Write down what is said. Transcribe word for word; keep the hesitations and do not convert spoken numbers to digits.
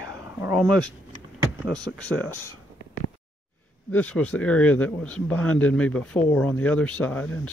Are almost a success. This was the area that was binding me before on the other side, and